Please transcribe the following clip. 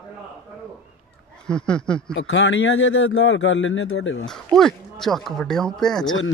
کھانیاں جے تے حلال کر لینے تہاڈے واسطے۔ اوئے، چک وڈھیا بھین۔